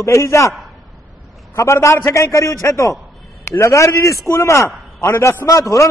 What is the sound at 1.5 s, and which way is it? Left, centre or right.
A man's voice, left.